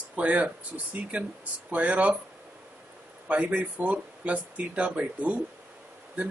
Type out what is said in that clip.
Square. So secant square of pi by 4 plus theta by 2. Then